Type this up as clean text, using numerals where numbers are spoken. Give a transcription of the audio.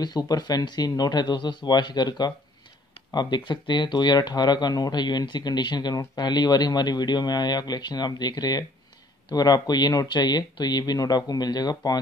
Super fancy note है दोस्तों सुभाष गर्ग का, आप देख सकते हैं 2018 का नोट है, यूएनसी कंडीशन का नोट, पहली बार हमारी वीडियो में आया, कलेक्शन आप देख रहे हैं। तो अगर आपको ये नोट चाहिए तो ये भी नोट आपको मिल जाएगा।